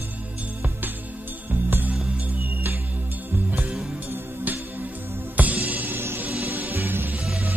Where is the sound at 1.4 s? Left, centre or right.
Right.